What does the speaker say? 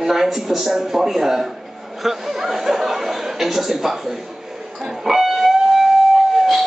90% body hair. Interesting fact for you.